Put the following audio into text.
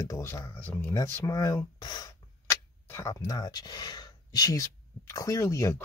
Those eyes. I mean, that smile, pff, top notch. She's clearly a